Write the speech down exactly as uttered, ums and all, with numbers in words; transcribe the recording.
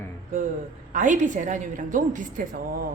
그 아이비 제라늄이랑 너무 비슷해서.